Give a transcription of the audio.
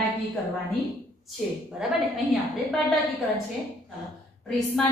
બાદબાકી કરવાની છે, બરાબર ને? અહીં આપણે બાદબાકી કરવાની છે. ચાલો, 30માં.